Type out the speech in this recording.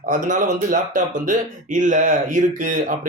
அதனால வந்து லேப்டாப் வந்து இல்லை இருக்கு. அப்படி.